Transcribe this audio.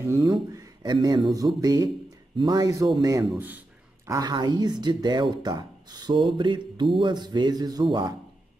É menos o B, mais ou menos a raiz de delta sobre duas vezes o A.